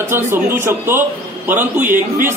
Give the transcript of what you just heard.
अडचण समजू शकतो, परंतु 21.